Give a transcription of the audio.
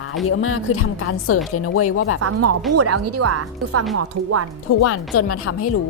เยอะมากคือทำการ search เลยนะเว้ยว่าแบบ ฟังหมอพูดเอางี้ดีกว่า คือฟังหมอทุกวัน ทุกวันจนมาทำให้รู้